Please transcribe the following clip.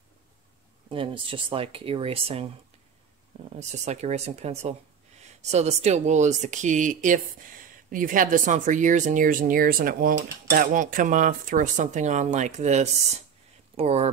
And it's just like erasing. It's just like erasing pencil. So the steel wool is the key. If you've had this on for years and years and years and that won't come off, throw something on like this, or